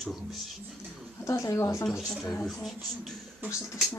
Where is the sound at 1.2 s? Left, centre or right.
Left.